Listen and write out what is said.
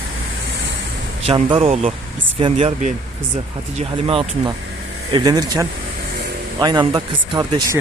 Candaroğlu İsfendiyar Bey'in kızı Hatice Halime Hatun'la evlenirken aynı anda kız kardeşi.